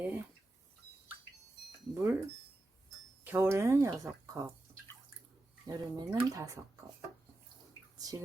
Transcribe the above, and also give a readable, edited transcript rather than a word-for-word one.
물 겨울에는 6컵, 여름에는 5컵. 지금.